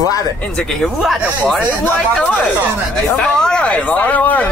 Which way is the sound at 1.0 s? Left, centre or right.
Centre.